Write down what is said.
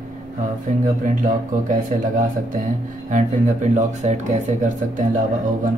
Fingerprint lock को कैसे लगा सकते हैं and fingerprint lock set कैसे कर सकते हैं लावा O1।